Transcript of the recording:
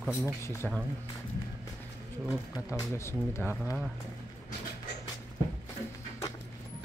골목시장 쭉 갔다 오겠습니다.